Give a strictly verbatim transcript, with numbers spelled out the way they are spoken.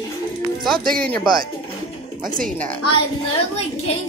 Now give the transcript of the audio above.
Stop digging in your butt. I seen that. I'm literally getting.